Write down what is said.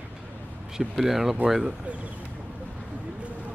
ഷിപ്പിലാണ് ഞങ്ങൾ പോയത്.